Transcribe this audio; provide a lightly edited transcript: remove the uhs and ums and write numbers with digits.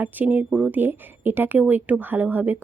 চিনির গুঁড়ো দিয়ে এটাকেও একটু ভালোভাবে।